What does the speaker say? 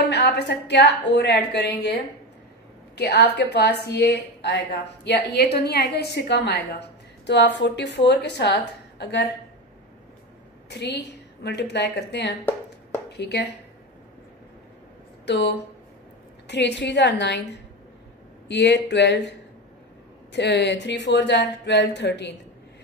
में आप ऐसा क्या और ऐड करेंगे कि आपके पास ये आएगा, या ये तो नहीं आएगा, इससे कम आएगा। तो आप 44 के साथ अगर 3 मल्टीप्लाई करते हैं, ठीक है, तो 3 3 ज़ार 9, ये 12, 3 4 ज़ार 12, 13।